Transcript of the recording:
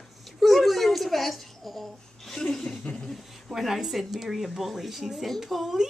Roly poly, you're the best. When I said marry a bully, she said pulley.